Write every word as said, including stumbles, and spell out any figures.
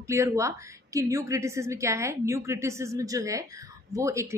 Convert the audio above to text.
Clear हुआ कि new criticism क्या है। न्यू क्रिटिसिज्म जो है वो एक।